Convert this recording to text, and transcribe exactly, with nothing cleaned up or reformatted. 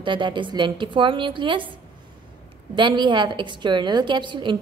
That is lentiform nucleus. Then we have external capsule.